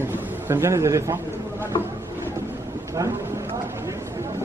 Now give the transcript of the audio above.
T'aimes bien les éléphants? Hein?